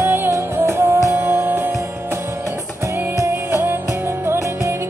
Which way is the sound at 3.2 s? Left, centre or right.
Right.